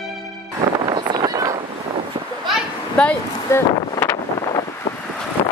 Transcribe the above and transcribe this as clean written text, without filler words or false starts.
Bye.